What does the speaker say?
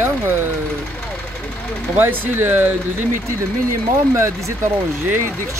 On va essayer de limiter le minimum des étrangers.